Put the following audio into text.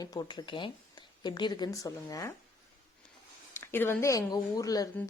போட்டிருக்கேன். எப்படி இருக்குன்னு சொல்லுங்கள். இது வந்து எங்கள் ஊர்லேருந்து.